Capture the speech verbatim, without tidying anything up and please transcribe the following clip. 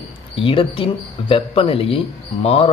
இடத்தின் வெப்பநிலையை மாற.